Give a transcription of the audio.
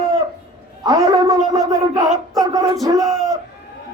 আলেম ওলামাদেরকে হত্যা করেছিল।